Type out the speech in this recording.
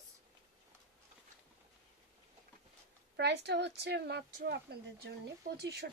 প্রাইসটা হচ্ছে মাত্র আপনাদের জন্য 2500।